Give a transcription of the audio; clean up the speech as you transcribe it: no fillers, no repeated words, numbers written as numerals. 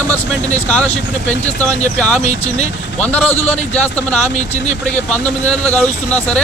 రియంబర్స్మెంట్ని, స్కాలర్షిప్ని పెంచిస్తామని చెప్పి హామీ ఇచ్చింది. 100 రోజుల్లోనే చేస్తామని హామీ ఇచ్చింది. ఇప్పటికి 19 నెలలు గడుస్తున్నా సరే.